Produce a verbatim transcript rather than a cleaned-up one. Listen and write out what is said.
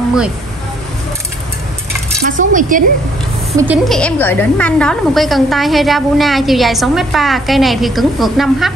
Mười. Mã số mười chín. mười chín thì em gửi đến anh đó là một cây cần tay Herabuna chiều dài sáu mét ba. Cây này thì cứng vượt năm H.